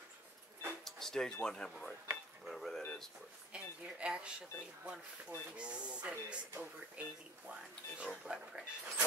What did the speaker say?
Stage 1 hemorrhoid, whatever that is. And you're actually 146 over 81 is your blood pressure.